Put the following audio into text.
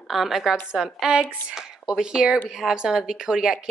I grabbed some eggs. Over here, we have some of the Kodiak.